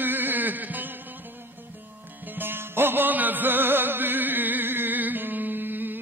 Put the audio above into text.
Aman efendim.